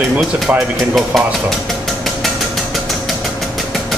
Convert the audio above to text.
Emulsify, we can go faster.